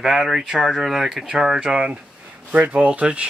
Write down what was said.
Battery charger that I can charge on grid voltage.